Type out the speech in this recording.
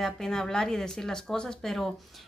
Da pena hablar y decir las cosas, pero